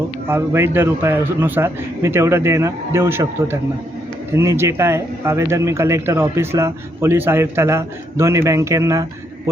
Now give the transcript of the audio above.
वैध रुपयानुसार मी तेवढं देणं देऊ शकतो त्यांना. त्यांनी जे काय आवेदन मी कलेक्टर ऑफिसला, पोलीस आयुक्ताला, दोन्ही बँकेंना.